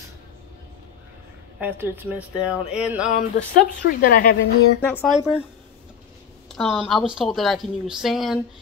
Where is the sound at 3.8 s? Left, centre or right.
Left.